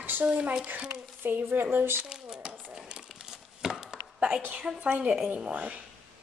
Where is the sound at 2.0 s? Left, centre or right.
Right.